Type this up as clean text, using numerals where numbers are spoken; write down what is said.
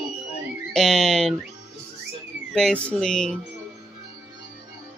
And basically,